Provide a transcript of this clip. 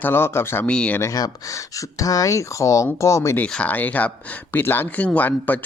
ทะเลาะกับสามีนะครับ สุดท้ายของก็ไม่ได้ขายครับ ปิดร้านครึ่งวัน